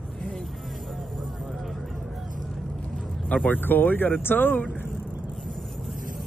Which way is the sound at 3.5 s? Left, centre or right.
Left.